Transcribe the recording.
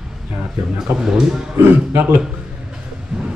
Nhà kiểu nhà cấp 4 gác lực.